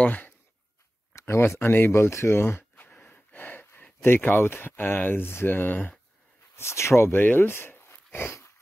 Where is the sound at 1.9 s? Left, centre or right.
Left.